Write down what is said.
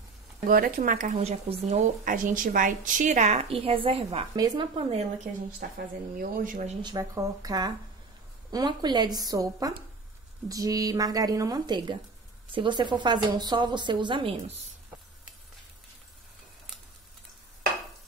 Agora que o macarrão já cozinhou, a gente vai tirar e reservar. Mesma panela que a gente tá fazendo miojo, a gente vai colocar uma colher de sopa de margarina ou manteiga. Se você for fazer um só, você usa menos.